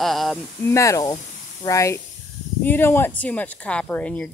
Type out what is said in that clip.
metal, right? You don't want too much copper in your